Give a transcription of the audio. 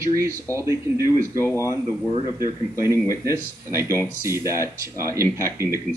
Injuries, all they can do is go on the word of their complaining witness, and I don't see that impacting the